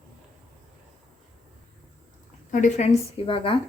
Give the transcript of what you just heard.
ನೋಡಿ ಫ್ರೆಂಡ್ಸ್, ಇವಾಗ.